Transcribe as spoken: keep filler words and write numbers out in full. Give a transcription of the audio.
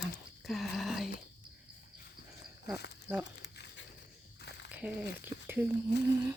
กาย เลาะเลาะ แค่คิดถึง